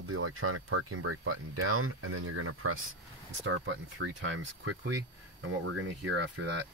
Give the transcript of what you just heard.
The electronic parking brake button down, and then you're going to press the start button 3 times quickly. And what we're going to hear after that